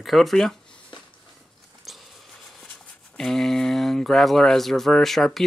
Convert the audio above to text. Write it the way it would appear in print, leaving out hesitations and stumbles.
Code for you. And Graveler as the reverse, Sharpedo